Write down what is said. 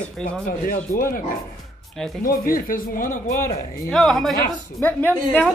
Fez 11 meses. Padreador, né, cara? É, tem que Novinho, fez um ano agora. Em É, o Armagedon. março. Mesmo.